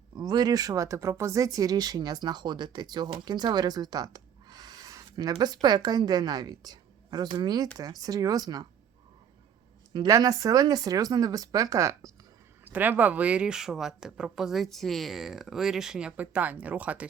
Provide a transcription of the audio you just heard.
Вирішувати пропозиції, рішення знаходити цього. Кінцевий результат. Небезпека йде навіть. Розумієте? Серйозно. Для населення серйозна небезпека. Треба вирішувати пропозиції вирішення питань, рухатись.